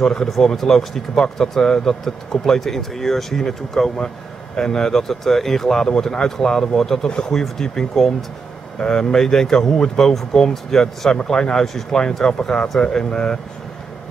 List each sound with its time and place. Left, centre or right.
0.0 s speech: centre
7.3 s speech: centre; by 13.4 s left